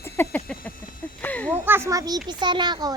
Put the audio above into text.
Bukas mapipisa na ako.